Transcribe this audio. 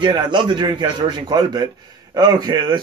Again, I love the Dreamcast version quite a bit. Okay, let's